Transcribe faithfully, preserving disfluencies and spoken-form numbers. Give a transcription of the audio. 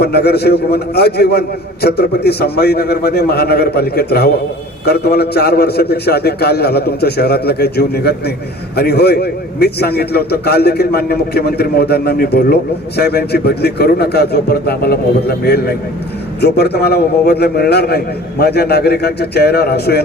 पण नगरसेवक म्हणून आजीवन छत्रपती संभाजीनगरमध्ये महानगरपालिकेत राहावं, कारण तुम्हाला चार वर्षापेक्षा अधिक काल झाला, तुमच्या शहरातला काही जीव निघत नाही. आणि होय, मीच सांगितलं होतं, काल देखील मान्य मुख्यमंत्री महोदयांना मी बोललो, साहेब, यांची बदली करू नका जोपर्यंत आम्हाला मोबदला मिळेल नाही. जोपर्यंत मला मोबदला मिळणार नाही, माझ्या नागरिकांच्या चेहऱ्यावर हसू येणार.